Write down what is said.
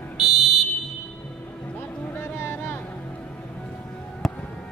Satu daerah.